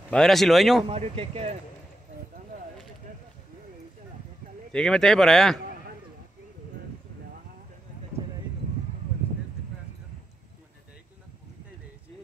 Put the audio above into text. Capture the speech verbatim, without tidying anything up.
Va a ver a Siloeño. Tiene que meterse para allá.